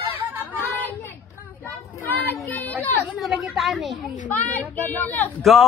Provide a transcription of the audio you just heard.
Go.